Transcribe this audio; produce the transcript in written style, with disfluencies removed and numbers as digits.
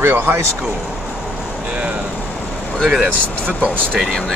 High School. Yeah. Look at that football stadium there.